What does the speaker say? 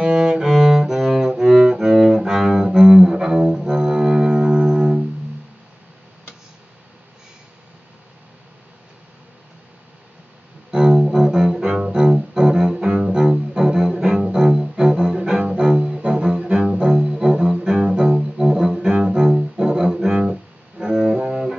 (no speech)